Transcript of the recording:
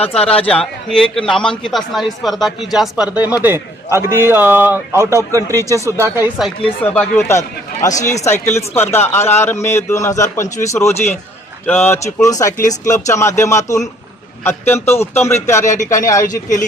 चा राजा ही एक नामांकित असणारी स्पर्धा की ज्या स्पर्धेमध्ये अगदी आउट ऑफ कंट्रीचे सुद्धा काही सायकलिस्ट सहभागी होतात. अशी सायकलिस्ट स्पर्धा 4 मे 2025 रोजी चिपळूण सायकलिस्ट क्लबच्या माध्यमातून अत्यंत उत्तमरित्या या ठिकाणी आयोजित केली.